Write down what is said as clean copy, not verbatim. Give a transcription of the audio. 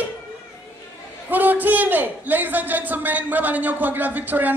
Ku lutimbe. Ladies and gentlemen, mwebale nnyo okuwagira Victoria.